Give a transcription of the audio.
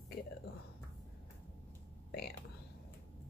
Go. Bam.